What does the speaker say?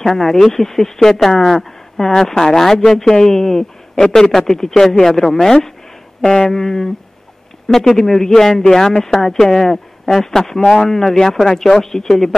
Αναρρίχησης και τα φαράγγια και οι περιπατητικές διαδρομές, με τη δημιουργία ενδιάμεσα και σταθμών, διάφορα κιόσκι κλπ.